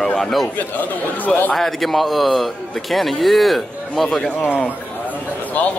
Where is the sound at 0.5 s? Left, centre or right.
Left.